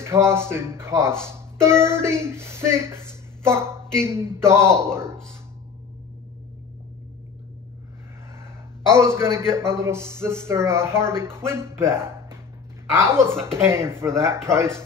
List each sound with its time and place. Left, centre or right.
0.0 s a man's voice: centre
8.9 s a man's voice: centre